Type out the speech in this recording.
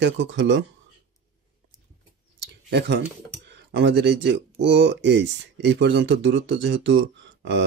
একক হলো। এখন আমাদের এই যে OH এই পর্যন্ত দূরত্ব যেহেতু